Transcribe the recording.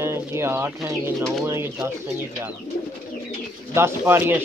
ये 8 हैं, ये 9 हैं, ये 10 हैं, ये 11, 10 पारियाँ।